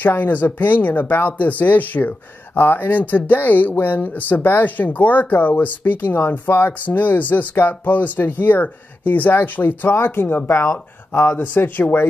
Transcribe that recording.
China's opinion about this issue. And then today, when Sebastian Gorka was speaking on Fox News, this got posted here. He's actually talking about the situation.